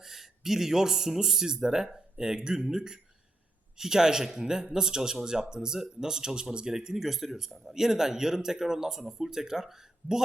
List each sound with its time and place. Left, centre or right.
0.0 s speech: centre